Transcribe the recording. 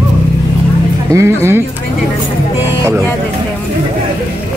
Vende la salteña, desde.